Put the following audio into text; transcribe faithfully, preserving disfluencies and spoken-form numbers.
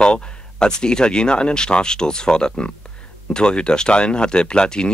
Als die Italiener einen Strafstoß forderten. Torhüter Stein hatte Platini